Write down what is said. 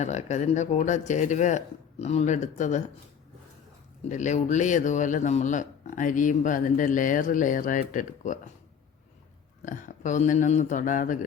അതിന്റെ കൂടെ ചേരുവ നമ്മളെടുത്തത് ഇതിലെ ഉള്ളി അതുപോലെ നമ്മൾ അരിയുമ്പോൾ അതിന്റെ ലെയർ ലെയറായിട്ട് എടുക്കുക. അപ്പോൾ ഒന്നിനൊന്ന് തൊടാതെ.